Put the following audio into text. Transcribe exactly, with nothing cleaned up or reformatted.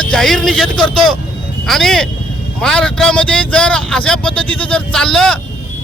जाहीर निषेध करतो आणि महाराष्ट्रामध्ये जर अशा पद्धतीचं जर चाललं.